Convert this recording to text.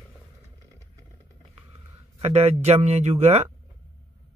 Ada jamnya juga.